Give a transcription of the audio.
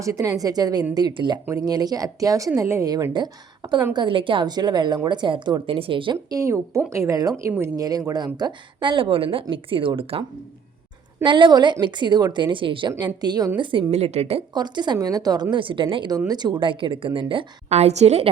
ആവശ്യത്തിനനുസരിച്ച് അത് വെന്ത് കിട്ടില്ല. മുരിങ്ങയിലേക്ക് അത്യാവശ്യം നല്ല വേവുണ്ട്. അപ്പോൾ നമുക്കതിലേക്ക് ആവശ്യമുള്ള വെള്ളം കൂടെ ചേർത്ത് കൊടുത്തതിന് ശേഷം ഈ ഉപ്പും ഈ വെള്ളവും ഈ മുരിങ്ങയിലയും കൂടെ നമുക്ക് നല്ലപോലെ ഒന്ന് മിക്സ് ചെയ്ത് കൊടുക്കാം. നല്ലപോലെ മിക്സ് ചെയ്ത് കൊടുത്തതിന് ശേഷം ഞാൻ തീ ഒന്ന് സിമ്മിലിട്ടിട്ട് കുറച്ച് സമയം ഒന്ന് തുറന്ന് വെച്ചിട്ട് തന്നെ ഇതൊന്ന് ചൂടാക്കി എടുക്കുന്നുണ്ട്. ആഴ്ചയിൽ